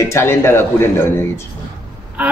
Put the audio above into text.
Talenta kakhulu endaweni yakithi.